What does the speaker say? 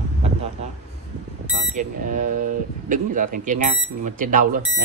Bật thôi đó. Đó, tia đứng giờ thành tia ngang nhưng mà trên đầu luôn.